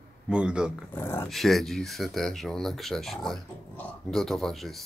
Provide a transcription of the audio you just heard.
Bulldog siedzi se też na krześle do towarzystwa.